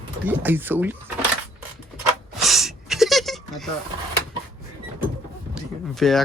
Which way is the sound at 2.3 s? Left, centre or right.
Centre.